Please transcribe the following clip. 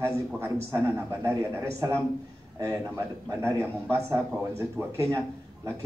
Kazi kwa karibu sana na bandari ya Dar es Salaam na bandari ya Mombasa kwa wenzetu wa Kenya. Lakini